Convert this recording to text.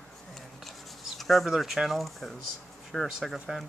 And subscribe to their channel, because if you're a Sega fan.